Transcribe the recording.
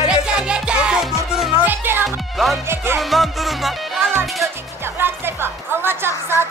Yeter yeter. Durdurun lan. Yeter ama. Lan durun lan, durun lan. Vallahi video çekeceğim. Bırak Sefa. Allah çarpsın saat.